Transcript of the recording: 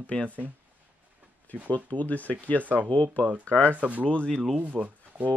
Compensa, hein? Ficou tudo isso aqui, essa roupa, calça, blusa e luva. Ficou.